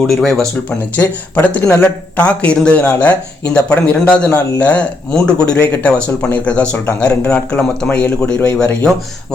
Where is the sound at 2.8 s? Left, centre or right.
Left.